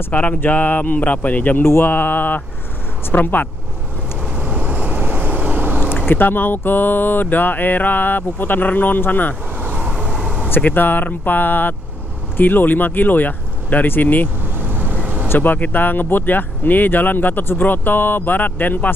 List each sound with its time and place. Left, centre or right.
0.1 s speech: left
1.6 s speech: left
1.9 s speech: left
4.4 s vehicle: right
6.0 s speech: left
9.6 s vehicle: right
9.9 s vehicle: centre
10.5 s speech: left
14.6 s vehicle: right
15.0 s vehicle: right
15.2 s speech: left